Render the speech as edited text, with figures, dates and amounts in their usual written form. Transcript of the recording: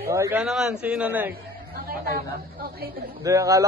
Oh, ikaw naman, sino next? Okay na. Okay na. Hindi, akala.